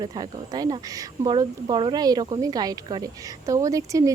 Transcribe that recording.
থাকো, তাই না? বড়রা এরকমই গাইড করে। তো ও দেখছি।